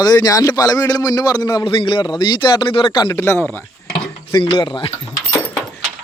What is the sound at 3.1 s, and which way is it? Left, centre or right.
Speech, left.